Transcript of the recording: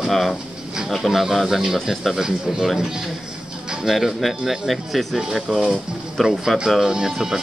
A na to navázaný vlastně stavební povolení. Nechci si jako troufat něco.